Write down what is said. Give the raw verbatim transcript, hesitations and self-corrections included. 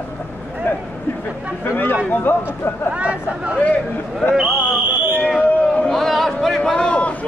Il fait, il fait meilleur qu'en bas. Ah, ça va. On n'arrache pas les panneaux.